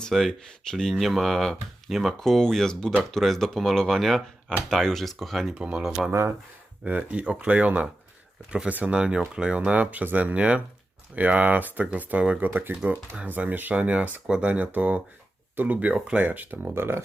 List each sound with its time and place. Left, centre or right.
0.0 s speech: centre
5.5 s speech: centre
6.1 s speech: right
6.8 s speech: centre
12.5 s speech: right